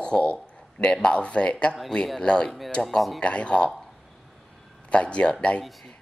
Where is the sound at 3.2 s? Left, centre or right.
Left.